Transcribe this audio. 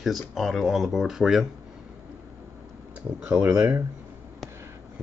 His auto on the board for you. A little color there.